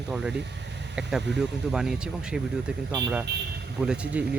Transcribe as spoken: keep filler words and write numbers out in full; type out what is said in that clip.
Already একটা video কিন্তু বানিয়েছি এবং সেই ভিডিওতে কিন্তু আমরা বলেছি যে।